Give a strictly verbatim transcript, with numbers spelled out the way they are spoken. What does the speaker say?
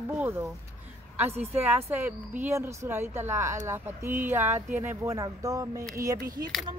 Budo. Así se hace bien rasuradita la, la patilla, tiene buen abdomen y es viejito, ¿no?